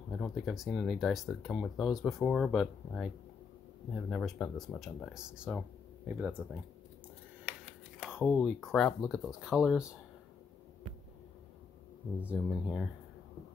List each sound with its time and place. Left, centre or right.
0.1 s speech: centre
8.0 s speech: centre
12.2 s speech: centre